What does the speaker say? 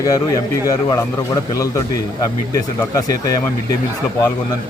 గారు, ఎంపీ గారు వాళ్ళందరూ కూడా పిల్లలతోటి ఆ mid day Dokka Seetayamma mid day మీల్స్లో పాల్గొన్నందుకు.